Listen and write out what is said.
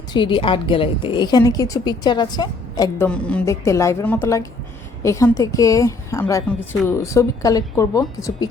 3D art গ্যালারিতে। এখানে কিছু পিকচার আছে, একদম দেখতে লাইভের মতো লাগে। এখান থেকে আমরা এখন কিছু ছবি কালেক্ট করব, কিছু।